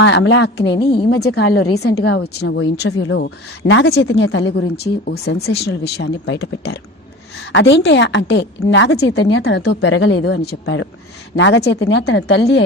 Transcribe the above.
అమలా అక్కినేని ఈ మధ్య కాలంలో రీసెంట్గా వచ్చిన ఓ ఇంటర్వ్యూలో నాగచైతన్య తల్లి గురించి ఓ సెన్సేషనల్ విషయాన్ని బయటపెట్టారు. అదేంటయా అంటే నాగచైతన్య తనతో పెరగలేదు అని చెప్పాడు. నాగచైతన్య తన తల్లి